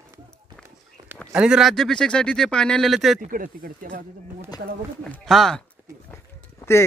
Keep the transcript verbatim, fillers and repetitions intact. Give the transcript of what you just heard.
आणि जे राज्याभिषेकसाठी ते पाणी आणलेलं ते तिकडे तिकडे त्या बाजूचं मोठं तलाव बघत ना. हा. ते.